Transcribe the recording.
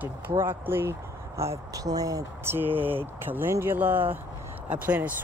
Broccoli, I've planted calendula, I planted